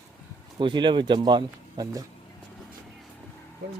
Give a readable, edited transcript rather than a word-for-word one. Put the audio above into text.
પૂછી લે ભાઈ જમવાનું અંદર.